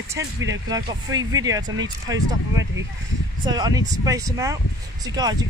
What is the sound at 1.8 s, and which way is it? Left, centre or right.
Speech, centre.